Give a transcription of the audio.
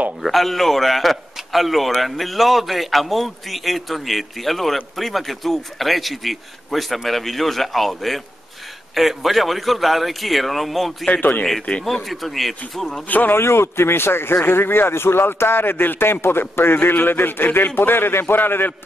Allora, nell'ode a Monti e Tognetti, allora, prima che tu reciti questa meravigliosa ode, vogliamo ricordare chi erano Monti e Tognetti. Monti e Tognetti furono due. Sono gli ultimi sacrificati sull'altare del tempo, del potere temporale.